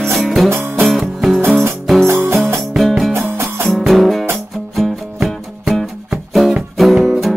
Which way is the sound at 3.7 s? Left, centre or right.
Centre.